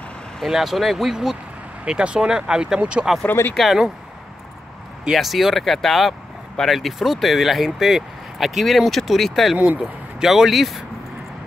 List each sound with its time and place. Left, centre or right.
0.4 s speech: centre
3.3 s speech: left
3.5 s speech: centre
5.1 s speech: centre